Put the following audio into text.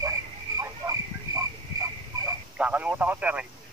Nakalimutan ko, sir, eh.